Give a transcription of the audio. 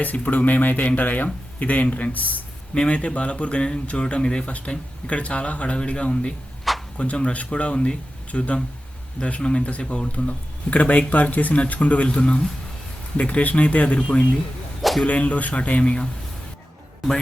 ఇప్పుడు మేమైతే ఎంటర్ అయ్యాం. ఇదే ఎంట్రన్స్. మేమైతే బాలాపూర్ గణేష్ని చూడటం ఇదే ఫస్ట్ టైం. ఇక్కడ చాలా హడావిడిగా ఉంది, కొంచెం రష్ కూడా ఉంది. చూద్దాం దర్శనం ఎంతసేపు అవుతుందో. ఇక్కడ బైక్ పార్క్ చేసి నడుచుకుంటూ వెళ్తున్నాము. డెకరేషన్ అయితే అదిరిపోయింది. క్యూ లైన్లో స్టార్ట్ అయ్యాము ఇక.